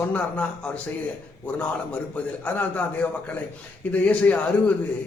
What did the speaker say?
சொன்னார்னா அவர் செய்ய ஒரு நாளும் மறுப்பதில்லை. அதனால தான் தேவ மக்களை, இந்த ஏசாயா 60.